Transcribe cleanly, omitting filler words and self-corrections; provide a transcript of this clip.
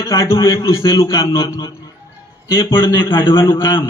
કાઢવું એટલું સહેલું કામ નહોતું. એ પડને કાઢવાનું કામ.